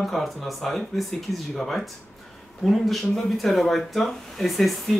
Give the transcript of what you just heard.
Kartına sahip ve 8 GB. Bunun dışında 1 TB'da SSD.